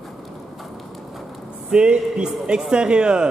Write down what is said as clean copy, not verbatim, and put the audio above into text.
C, piste extérieure.